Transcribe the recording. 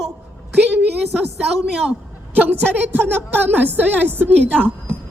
길 위에서 싸우며 경찰의 탄압과 맞서야 했습니다.